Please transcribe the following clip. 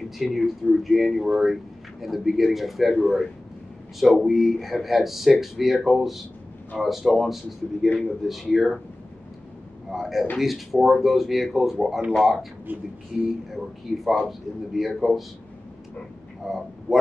Continued through January and the beginning of February. So we have had 6 vehicles stolen since the beginning of this year. At least 4 of those vehicles were unlocked with the key or key fobs in the vehicles. One